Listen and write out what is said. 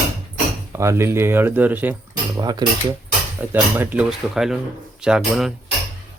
આ લીલી હળદર છે અને ભાખરી છે. અત્યારમાં એટલી વસ્તુ ખાઈ લઉં, શાક બનાવે.